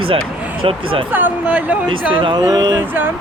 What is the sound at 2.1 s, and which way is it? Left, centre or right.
Speech, right.